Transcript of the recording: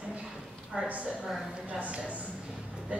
And hearts that burn for justice. The